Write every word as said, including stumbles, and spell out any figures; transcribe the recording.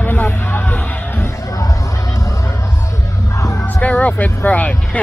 Scare off, Enterprise.